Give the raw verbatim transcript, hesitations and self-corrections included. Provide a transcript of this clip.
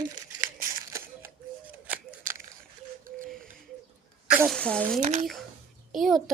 Розпаюємо їх. І от.